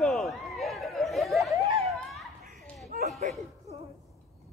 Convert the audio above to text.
Go.